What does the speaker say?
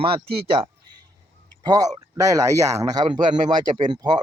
มารถที่จะ เพาะได้หลายอย่างนะครับเพื่อนๆไม่ว่าจะเป็นเพาะ